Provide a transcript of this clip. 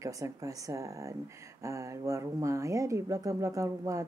Kawasan-kawasan luar rumah ya, di belakang-belakang rumah.